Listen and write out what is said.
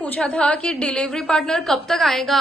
पूछा था कि डिलीवरी पार्टनर कब तक आएगा।